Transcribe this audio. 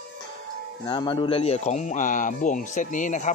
นะมาดูรายละเอียดของบ่วงเซตนี้นะครับ